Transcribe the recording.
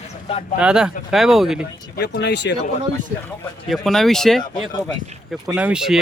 दादा, काय भाव गेली? 1900. 1900. 1 रुपये. 1900.